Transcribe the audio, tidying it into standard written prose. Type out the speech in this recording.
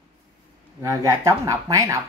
Gà trống nọc, mái nọc.